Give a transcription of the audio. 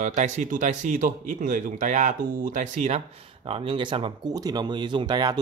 Type C to Type C thôi, ít người dùng Type A to Type C lắm. Đó, những cái sản phẩm cũ thì nó mới dùng Type A to.